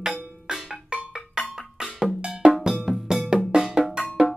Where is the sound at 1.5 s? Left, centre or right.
Centre.